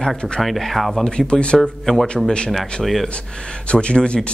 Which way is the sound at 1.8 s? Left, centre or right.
Centre.